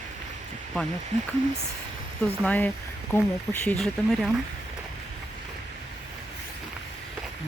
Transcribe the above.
Пам'ятник у нас. Хто знає кому, пишіть житомирян.